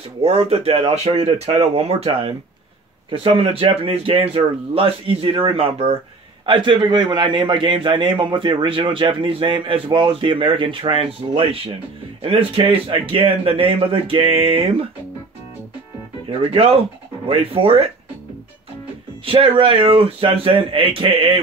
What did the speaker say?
War of the Dead. I'll show you the title one more time, because some of the Japanese games are less easy to remember. I typically, when I name my games, I name them with the original Japanese name as well as the American translation. In this case, again, the name of the game. Here we go. Wait for it. Shiryu Sansen, aka